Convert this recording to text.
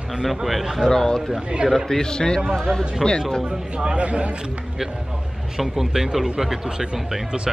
Almeno quella. Era ottima, tiratissimi. Niente. Sono contento, Luca, che tu sei contento, cioè.